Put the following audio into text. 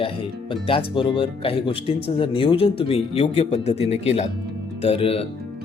आहे, पण त्याचबरोबर काही गोष्टींचं जर नियोजन तुम्ही योग्य पद्धतीने केलात तर.